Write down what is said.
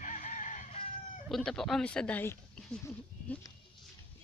Punta po kami sa dike.